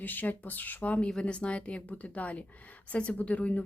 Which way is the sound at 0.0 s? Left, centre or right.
Left.